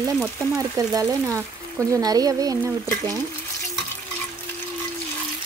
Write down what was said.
மொத்தமாக இருக்கிறதால நான் கொஞ்சம் நிறையவே எண்ணெய் விட்டுருக்கேன்.